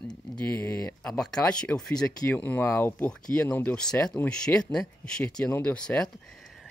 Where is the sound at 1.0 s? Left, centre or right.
Centre.